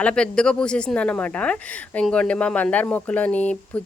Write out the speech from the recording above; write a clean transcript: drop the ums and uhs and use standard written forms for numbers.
పెద్దగా పూసేసింది అన్నమాట. ఇంకోండి మా మందార మొక్కలోని.